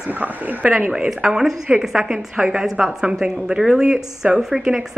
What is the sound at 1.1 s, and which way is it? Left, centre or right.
A woman's voice, centre.